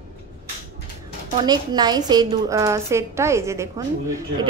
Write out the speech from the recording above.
অনেক নাইস এই সেটটা। এই যে দেখুন, এটা।